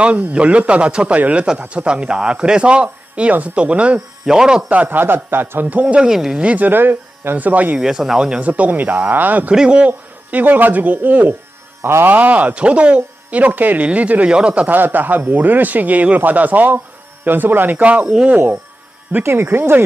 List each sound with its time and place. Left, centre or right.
0.0 s speech: right
4.3 s speech: centre
4.6 s speech: right; by 6.4 s centre
6.4 s speech: right
7.8 s speech: centre
8.4 s speech: right
9.5 s speech: centre
11.8 s speech: right
12.1 s speech: right
14.7 s speech: right